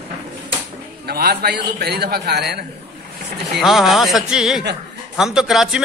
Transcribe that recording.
नवाज भाई तो पहली दफा खा रहे हैं ना। हाँ हाँ सच्ची, हम तो कराची में।